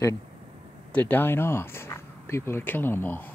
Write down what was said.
They're dying off. People are killing them all.